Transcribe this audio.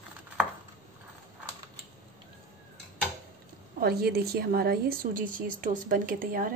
और ये देखिए हमारा ये सूजी चीज़ टोस्ट बन के तैयार है।